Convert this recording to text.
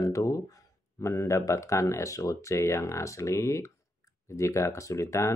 Mendapatkan SOC yang asli. Jika kesulitan,